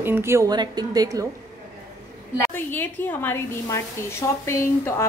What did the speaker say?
इनकी over acting देख लो। तो ये थी हमारी डीमार्ट की शॉपिंग। तो आप।